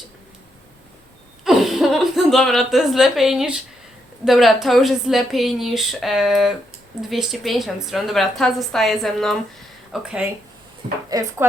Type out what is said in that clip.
No dobra, to jest lepiej niż... Dobra, to już jest lepiej niż 250 stron. Dobra, ta zostaje ze mną. Okej.